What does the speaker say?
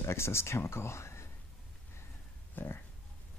Excess chemical. There.